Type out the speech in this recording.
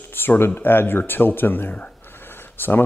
Sort of add your tilt in there. So I'm